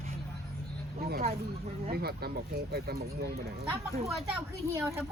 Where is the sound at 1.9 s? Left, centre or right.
Right.